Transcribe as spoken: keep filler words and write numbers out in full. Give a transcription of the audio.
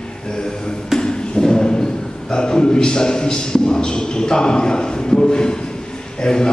Eh, dal punto di vista artistico, ma sotto tanti altri profili, è una